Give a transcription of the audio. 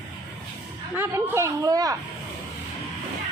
มาเป็นเข่งเลยอ่ะ